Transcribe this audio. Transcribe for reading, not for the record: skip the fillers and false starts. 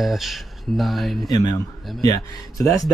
Dash 9 mm. Yeah, so that's.